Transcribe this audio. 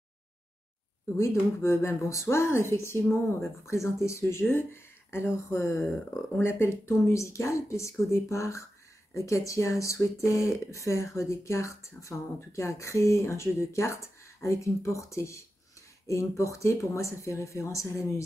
Oui, donc bonsoir. Effectivement, on va vous présenter ce jeu. Alors, on l'appelle Ton musical, puisqu'au départ, Katia souhaitait faire des cartes, enfin en tout cas créer un jeu de cartes avec une portée. Et une portée, pour moi, ça fait référence à la musique.